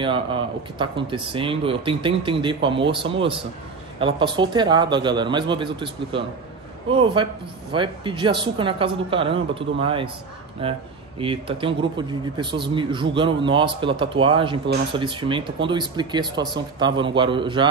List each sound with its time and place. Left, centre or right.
0.0 s a man's voice: centre